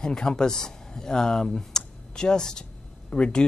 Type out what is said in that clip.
Encompass just reducing.